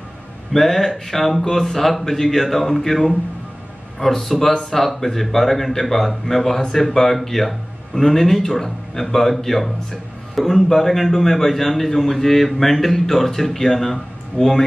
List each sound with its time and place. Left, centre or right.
0.5 s speech: centre
14.4 s speech: left